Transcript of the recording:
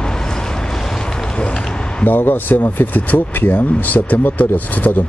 Now가 7:52 p.m. September 30th, 2000.